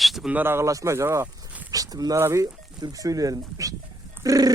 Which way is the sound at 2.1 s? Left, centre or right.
Right.